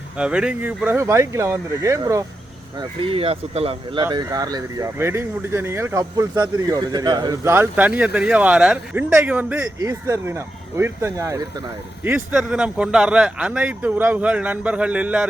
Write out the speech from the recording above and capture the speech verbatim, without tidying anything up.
வெட்டிங்க்கு பிறகு பைக்கில் வந்திருக்கு. ஏன் ப்ரோ? ஃப்ரீயா சுத்தலாம், எல்லா டைம் கார்ல தெரியும். வெட்டிங் முடிச்ச நீங்கள் கப்புள்ஸா தெரியும், சரியா? ஒரு ஆள் தனியா தனியா வாரார். இன்றைக்கு வந்து ஈஸ்டர் தினம், உயிர்த்த ஞாயிறு. உயிர்த்த ஞாயிறு. ஈஸ்டர் தினம் கொண்டாடுற அனைத்து உறவுகள், நண்பர்கள் எல்லாரும்.